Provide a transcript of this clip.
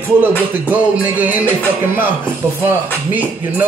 Pull up with the gold, nigga, in they fucking mouth. But fuck me, you know.